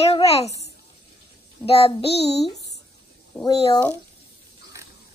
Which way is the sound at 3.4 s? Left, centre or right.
Centre.